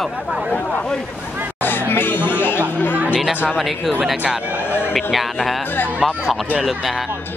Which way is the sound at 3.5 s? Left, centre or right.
Centre.